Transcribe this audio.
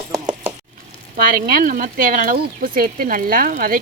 பாருங்க, நம்ம தேவையான அளவு உப்பு சேர்த்து நல்லா வதக்கி.